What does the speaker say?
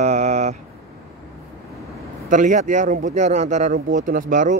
Terlihat ya rumputnya antara rumput tunas baru.